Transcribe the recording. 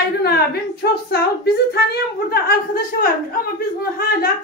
Aydın abim çok sağ ol. Bizi tanıyan burada arkadaşı varmış ama biz bunu hala